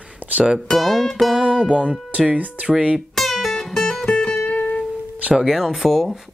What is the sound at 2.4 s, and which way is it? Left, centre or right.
Speech, right.